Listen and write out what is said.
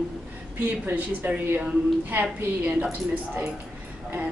People. She's very happy and optimistic. And